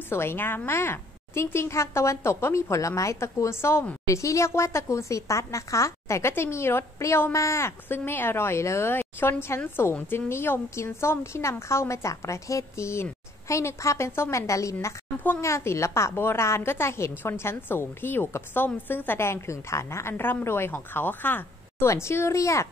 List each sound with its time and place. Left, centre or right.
0.1 s a woman's voice: left
21.7 s a woman's voice: left